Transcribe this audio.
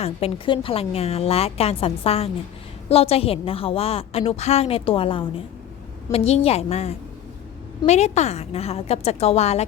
างเป็นคลื่นพลังงานและการสรรสร้างเนี่ยเราจะเห็นนะคะว่าอนุภาคในตัวเราเนี่ย มันยิ่งใหญ่มาก ไม่ได้ต่างนะคะกับจักรวาลและ